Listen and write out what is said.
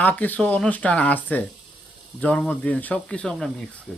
কিছু অনুষ্ঠান আছে, জন্মদিন, সব কিছু আমরা মিক্স করি।